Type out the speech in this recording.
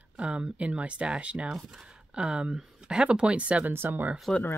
in my stash now. I have a 0.7 somewhere floating around.